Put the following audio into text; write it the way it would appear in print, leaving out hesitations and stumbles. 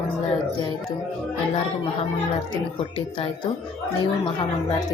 ಮಂಗಳಾರತಿ ಆಯಿತು. ಎಲ್ಲರಿಗೂ ಮಹಾಮಂಗಳಾರತಿನೂ ಕೊಟ್ಟಿದ್ದಾಯಿತು. ನೀವು ಮಹಾಮಂಗಳಾರತಿ.